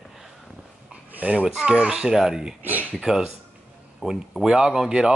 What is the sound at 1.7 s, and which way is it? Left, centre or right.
Speech, centre.